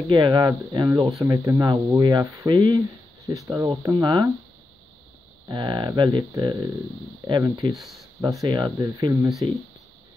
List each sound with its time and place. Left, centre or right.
0.1 s speech: centre
5.5 s speech: centre